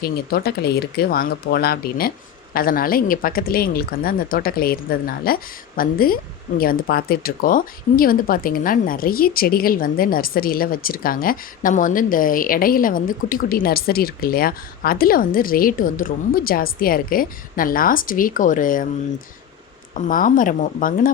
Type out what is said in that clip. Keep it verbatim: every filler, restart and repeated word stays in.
இங்கே தோட்டக்கலை இருக்குது, வாங்க போகலாம் அப்படின்னு. அதனால் இங்கே பக்கத்துலேயே எங்களுக்கு வந்து அந்த தோட்டக்கலை இருந்ததுனால வந்து இங்கே வந்து பார்த்துட்ருக்கோம். இங்கே வந்து பார்த்திங்கன்னா நிறைய செடிகள் வந்து நர்சரியில் வச்சுருக்காங்க. நம்ம வந்து இந்த இடையில வந்து குட்டி குட்டி நர்சரி இருக்கு இல்லையா, அதில் வந்து ரேட்டு வந்து ரொம்ப ஜாஸ்தியாக இருக்குது. நான் லாஸ்ட் வீக் ஒரு மாமரமும் பங்கனா.